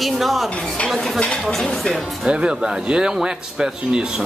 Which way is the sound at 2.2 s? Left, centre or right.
Centre.